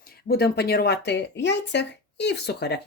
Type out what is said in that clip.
Будемо панірувати в яйцях і в сухарях.